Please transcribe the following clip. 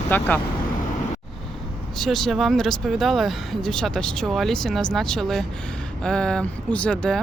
Така. Ще ж я вам не розповідала, дівчата, що Алісі назначили УЗД.